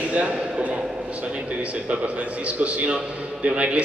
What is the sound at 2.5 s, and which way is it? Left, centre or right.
A man's voice, right.